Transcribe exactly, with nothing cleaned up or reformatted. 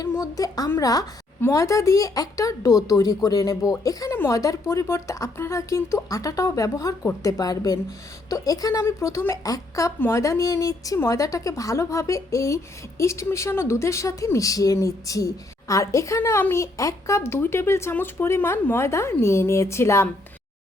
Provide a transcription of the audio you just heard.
এর মধ্যে আমরা ময়দা দিয়ে একটা ডো তৈরি করে নেব। এখানে ময়দার পরিবর্তে আপনারা কিন্তু আটাটাও ব্যবহার করতে পারবেন। তো এখানে আমি প্রথমে এক কাপ ময়দা নিয়ে নিচ্ছি। ময়দাটাকে ভালোভাবে এই ইস্ট মেশানো দুধের সাথে মিশিয়ে নিচ্ছি। আর এখানে আমি এক কাপ দুই টেবিল চামচ পরিমাণ ময়দা নিয়ে নিয়েছিলাম।